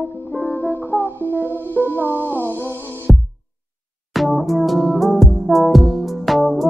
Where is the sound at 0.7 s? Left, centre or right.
Left.